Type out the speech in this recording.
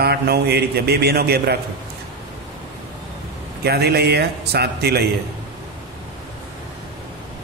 8, 9, એ રીતે બે બેનો ગેપ રાખીએ. ક્યાંથી લઈએ? 7થી લઈએ.